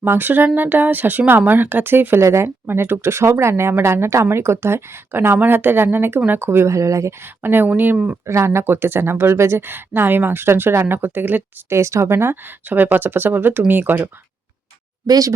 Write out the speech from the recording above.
মাংস রান্নাটা শাশুড়িমা আমার কাছেই ফেলে দেন, মানে টুকটাক সব রান্নায় আমার রান্নাটা আমারই করতে হয়, কারণ আমার হাতের রান্না নাকি ওনার খুবই ভালো লাগে। মানে উনি রান্না করতে চান না, বলবে যে না আমি মাংস টাংস রান্না করতে গেলে টেস্ট হবে না, সবাই পচা পচা বলবে, তুমিই করো। বেশ।